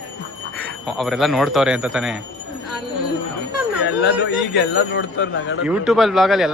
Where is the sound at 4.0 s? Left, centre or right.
Left.